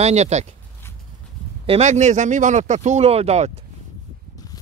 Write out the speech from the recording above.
Menjetek! Én megnézem, mi van ott a túloldalt.